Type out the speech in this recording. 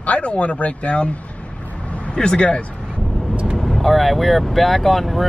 I don't want to break down. Here's the guys. All right, we are back on route.